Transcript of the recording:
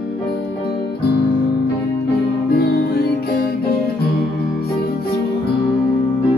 No, I can be so strong.